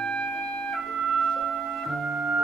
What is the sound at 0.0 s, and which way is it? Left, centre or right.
Music, left.